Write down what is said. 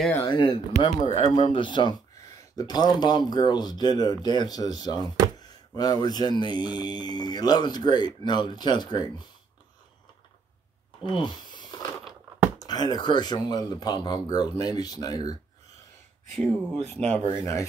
Yeah, I remember the song. The Pom Pom Girls did a dance to this song when I was in the 11th grade. No, the 10th grade. I had a crush on one of the Pom Pom Girls, Mandy Snyder. She was not very nice.